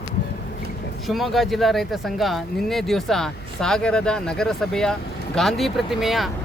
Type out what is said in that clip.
ಶಿವಮೊಗ್ಗ ಜಿಲ್ಲಾ ರೈತ ಸಂಘ ನಿನ್ನೆ ದಿವಸ ಸಾಗರದ ನಗರಸಭೆಯ ಗಾಂಧಿ ಪ್ರತಿಮೆಯ.